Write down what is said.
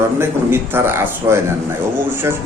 নাই, কোনো মিথ্যার আশ্রয় নেন নাই। অপু বিশ্বাস।